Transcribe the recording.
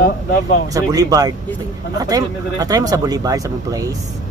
Davao. Sa Boulevard. Nakatry mo sa Boulevard sa mong place.